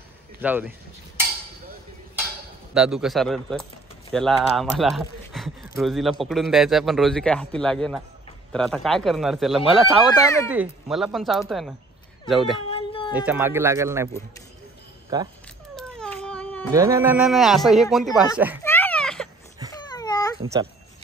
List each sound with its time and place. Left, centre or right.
0.4 s speech: centre
2.7 s speech: centre
10.2 s speech: centre
10.5 s speech: centre
12.6 s cat: centre
13.1 s speech: centre
15.1 s speech: centre
15.7 s cat: centre
16.7 s speech: centre
18.6 s a sound: centre
19.7 s babbling: centre
20.3 s a child's voice: centre